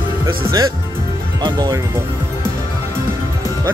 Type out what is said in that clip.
This is it? Unbelievable.